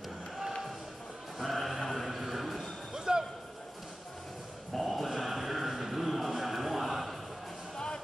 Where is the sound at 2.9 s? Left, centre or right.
Centre.